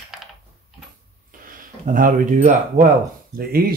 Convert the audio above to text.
And how do we do that? Well, the